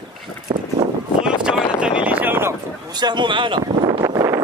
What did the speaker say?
الضيوف تاعنا ثاني اللي جاونا وساهموا معانا.